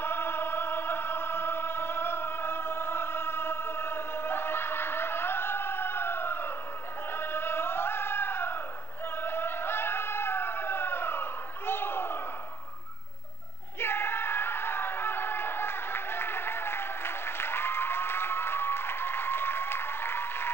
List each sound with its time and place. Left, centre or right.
0.0 s music: left
7.1 s a sound: left
13.7 s music: left